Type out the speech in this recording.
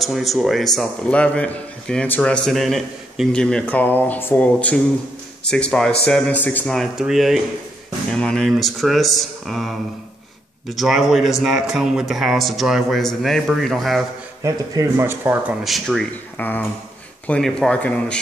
2208 South 11th. If you're interested in it, you can give me a call, 402-657-6938. And my name is Chris. The driveway does not come with the house. The driveway is a neighbor. You have to pretty much park on the street. Plenty of parking on the